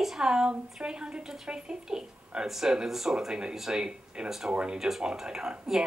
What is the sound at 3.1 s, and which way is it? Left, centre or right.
A woman's voice, centre.